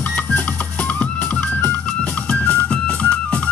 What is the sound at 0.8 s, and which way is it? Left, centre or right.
Music, centre.